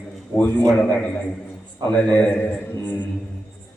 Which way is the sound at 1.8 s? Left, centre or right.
Centre.